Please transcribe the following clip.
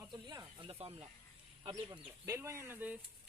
பார்த்தோம் இல்லையா? அந்த ஃபார்முலா அப்ளை பண்ணுறோம். டெல் ஒய் என்னது?